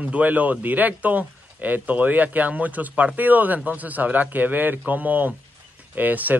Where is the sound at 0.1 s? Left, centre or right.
Right.